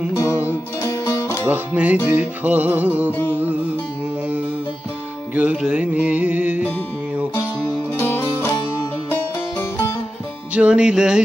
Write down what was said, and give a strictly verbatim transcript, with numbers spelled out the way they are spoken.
Rahmedip halımı görenim yoktur. Can ile.